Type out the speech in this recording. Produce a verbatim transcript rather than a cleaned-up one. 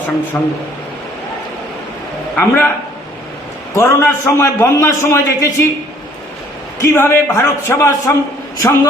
সংঘ। আমরা করোনার সময়, বন্যার সময় দেখেছি কিভাবে ভারত সেবাশ্রম সংঘ।